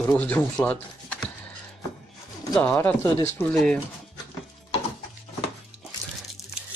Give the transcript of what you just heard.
Rost de umflat. Da, arată destul de.